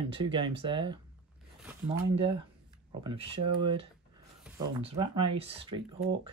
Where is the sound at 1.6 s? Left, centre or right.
Centre.